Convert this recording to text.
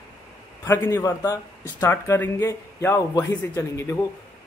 फर्क नहीं पड़ता, स्टार्ट करेंगे या वहीं से चलेंगे। देखो।